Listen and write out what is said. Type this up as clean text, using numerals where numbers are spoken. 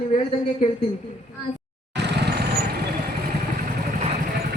ನೀವು ಹೇಳ್ದಂಗೆ ಕೇಳ್ತೀನಿ.